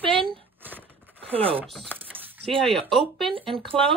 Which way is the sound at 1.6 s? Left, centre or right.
Centre.